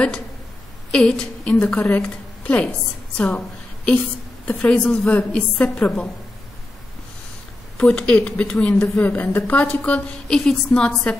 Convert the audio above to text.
Put it in the correct place. So if the phrasal verb is separable, put it between the verb and the particle. If it's not separable,